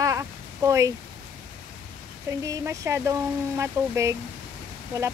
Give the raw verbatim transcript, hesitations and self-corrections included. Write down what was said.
Koi. So hindi masyadong matubig. Wala.